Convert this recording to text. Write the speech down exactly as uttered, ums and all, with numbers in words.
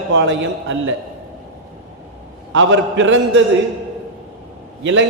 பாளையம் அல்ல. அவர் பிறந்தது இலங்கை.